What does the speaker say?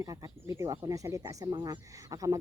Nakakabitiw ako ng salita sa mga kamag.